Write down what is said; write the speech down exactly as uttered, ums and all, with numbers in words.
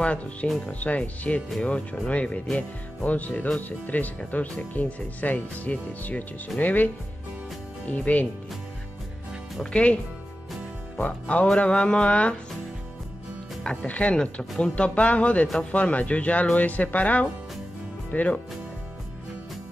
Cuatro, cinco, seis, siete, ocho, nueve, diez, once, doce, trece, catorce, quince, dieciséis, diecisiete, dieciocho, diecinueve y veinte. ¿Ok? Pues ahora vamos a, a tejer nuestros puntos bajos. De todas formas, yo ya lo he separado, pero